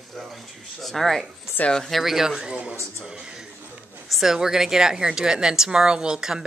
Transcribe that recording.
All right, so there we go. So we're going to get out here and do it, and then tomorrow we'll come